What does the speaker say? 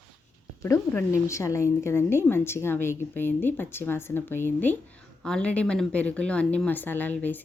ఇప్పుడు 2 నిమిషాలు అయింది కదండి, మంచిగా వేగిపోయింది, పచ్చి వాసన పోయింది. ఆల్రెడీ మనం పెరుగులో అన్ని మసాలాలు వేసి.